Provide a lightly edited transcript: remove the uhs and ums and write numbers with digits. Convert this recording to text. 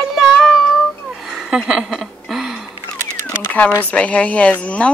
Hello! And Copper's right here. He has no